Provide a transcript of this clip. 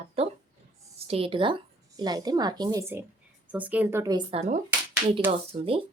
తో స్ట్రేట్గా ఇలా అయితే మార్కింగ్ వేసేయండి. సో స్కేల్ తోటి వేస్తాను, నీట్గా వస్తుంది.